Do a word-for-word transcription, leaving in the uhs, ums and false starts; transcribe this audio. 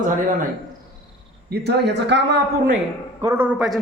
झालेला नाही. इथं ह्याचं काम अपूर्ण आहे, करोडो रुपयाचे.